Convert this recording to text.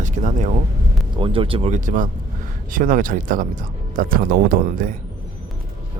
싶긴 하네요. 또 언제 올지 모르겠지만 시원하게 잘 있다 갑니다. 나트랑 너무 더웠는데.